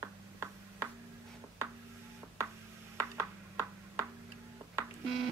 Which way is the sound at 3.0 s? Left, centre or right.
Right.